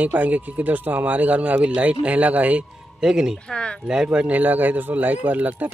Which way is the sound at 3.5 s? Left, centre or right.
Centre.